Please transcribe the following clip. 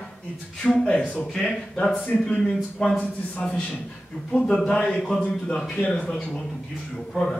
It's QS, okay? That simply means quantity sufficient. You put the dye according to the appearance that you want to give to your product.